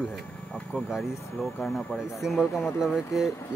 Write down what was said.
है, आपको गाड़ी स्लो करना पड़ेगा। इस सिंबल का मतलब है कि।